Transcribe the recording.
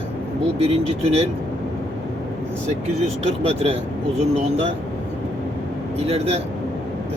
Bu birinci tünel 840 metre uzunluğunda. İleride.